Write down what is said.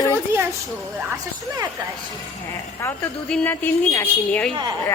রোজই আসো, আসার সময় একা আসি। হ্যাঁ, তাও তো দুদিন না তিন দিন আসিনি, ওই।